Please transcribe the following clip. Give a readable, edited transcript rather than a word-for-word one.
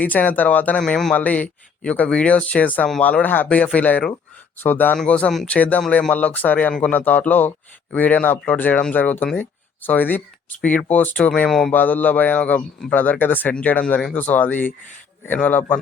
Reach అయిన తర్వాతనే మేము మళ్ళీ ఈ యొక్క వీడియోస్ చేస్తాము. వాళ్ళు కూడా హ్యాపీగా ఫీల్ అయ్యారు. సో దానికోసం చేద్దాంలే మళ్ళీ ఒకసారి అనుకున్న థాట్లో వీడియోని అప్లోడ్ చేయడం జరుగుతుంది. సో ఇది స్పీడ్ పోస్ట్ మేము బాదుల్లా బాయ్ అని ఒక బ్రదర్కి అయితే సెండ్ చేయడం జరిగింది. సో అది ఎన్వలప్.